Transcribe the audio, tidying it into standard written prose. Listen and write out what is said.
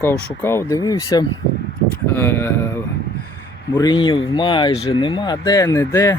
Шукав, шукав, дивився. Бур'янів майже нема, де-не де.